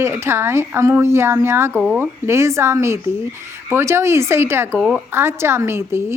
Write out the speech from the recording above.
အထိုင်အမူအရာများကို လေးစားမိသည်။ဗိုလ်ချုပ်၏စိတ်ဓာတ်ကိုအားကျမိသည်။